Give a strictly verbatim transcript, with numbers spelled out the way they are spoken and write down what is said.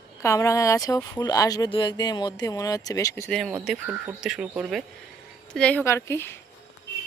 কামরাঙা গাছেও ফুল আসবে দু একদিনের মধ্যে, মনে হচ্ছে বেশ কিছুদিনের মধ্যে ফুল ফুটতে শুরু করবে। তো যাই হোক আর কি।